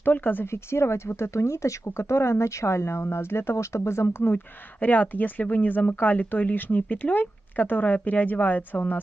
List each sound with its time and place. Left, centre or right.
0.0 s speech: left
4.7 s speech: left